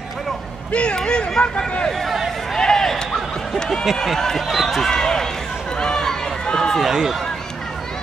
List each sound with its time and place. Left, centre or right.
0.7 s speech: left
1.9 s speech: centre
2.5 s a sound: centre
3.5 s speech: centre
5.8 s run: centre
6.8 s speech: centre